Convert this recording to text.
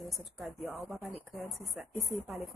Sa tu ka di, ah, ou pa palé kréyòl, sé sa. Éséyé palé.